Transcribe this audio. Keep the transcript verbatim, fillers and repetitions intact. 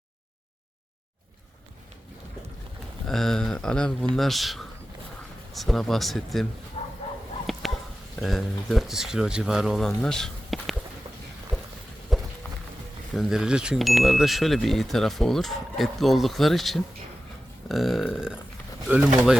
Ee, Ali abi bunlar sana bahsettiğim e, dört yüz kilo civarı olanlar göndereceğiz. Çünkü bunlarda şöyle bir iyi tarafı olur. Etli oldukları için e, ölüm olayı.